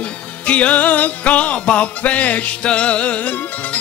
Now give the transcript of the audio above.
que acaba a festa.